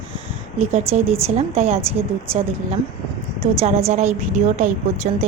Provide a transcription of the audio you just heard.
Liquor চাই দিচ্ছিলাম, তাই আজকে দুধ চা দিলাম। তো যারা যারা এই ভিডিওটা এই পর্যন্ত।